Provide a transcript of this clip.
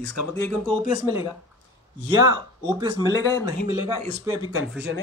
इसका मतलब ये कि उनको ओपीएस मिलेगा या ओपीएस मिलेगा या नहीं मिलेगा, इस पे अभी कंफ्यूजन है।